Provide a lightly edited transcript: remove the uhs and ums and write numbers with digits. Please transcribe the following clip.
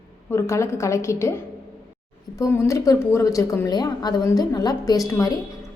ஒரு கலக்கு கலக்கிட்டு இப்போது முந்திரி பருப்பு ஊற வச்சுருக்கோம் இல்லையா, அதை வந்து நல்லா பேஸ்ட் மாதிரி.